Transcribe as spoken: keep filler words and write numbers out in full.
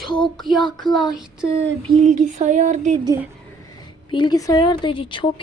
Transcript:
Çok yaklaştı. Bilgisayar dedi. Bilgisayar dedi, çok.